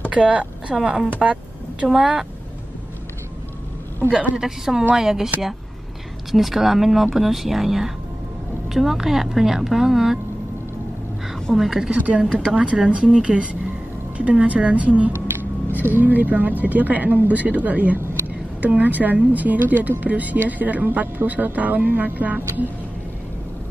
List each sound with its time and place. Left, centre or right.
0.1 s a woman's voice: right
1.2 s a sound: right
1.9 s speech: centre
4.4 s speech: centre
6.3 s speech: centre
11.5 s speech: centre
11.9 s speech: right
12.4 s speech: centre
15.8 s speech: right